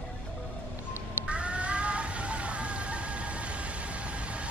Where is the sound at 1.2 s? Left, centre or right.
Right.